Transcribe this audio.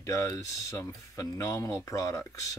Does some phenomenal products.